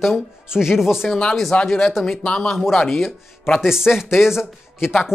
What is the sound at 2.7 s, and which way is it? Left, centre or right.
Speech, centre.